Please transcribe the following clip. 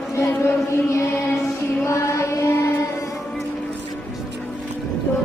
Gdzie drogi nie siła jest.